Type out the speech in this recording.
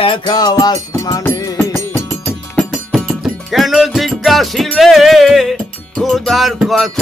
দেখাও আসমানে। কেন জিজ্ঞাসিলে খোদার কথা?